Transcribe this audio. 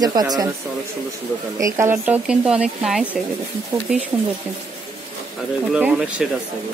পাচ্ছেন অনেক সুন্দর সুন্দর কালার। এই কালারটাও কিন্তু অনেক নাইস, এই যে দেখুন খুবই সুন্দর কিন্তু। আর এগুলো অনেক শেড আছে।